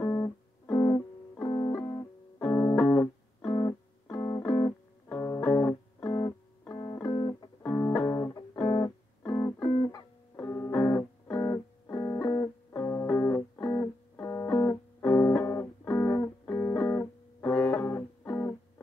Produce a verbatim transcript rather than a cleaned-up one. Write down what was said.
(no speech)